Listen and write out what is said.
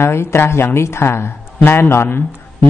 យត្រាស់យ៉ាងនេះថា ណែនន់។